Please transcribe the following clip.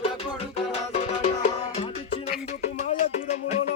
కొడుక రాజులాట. మాటిచ్చినందుకు మాయ దూరములోన.